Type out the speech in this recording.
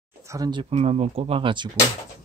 다른 제품 한번 꼽아가지고.